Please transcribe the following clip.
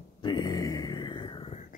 Beard.